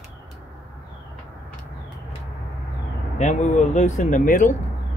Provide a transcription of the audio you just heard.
Then we will loosen the middle.